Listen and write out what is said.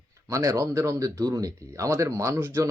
মানে রন্দে রন্দে দুর্নীতি। আমাদের মানুষজন।